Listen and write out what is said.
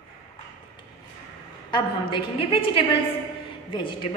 अब हम देखेंगे वेजिटेबल्स। वेजिटेबल्स।